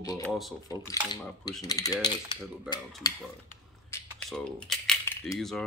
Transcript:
But also focus on not pushing the gas pedal down too far. So these are